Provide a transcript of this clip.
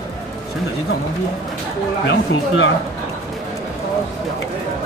咸水鸡这种东西不用厨师啊。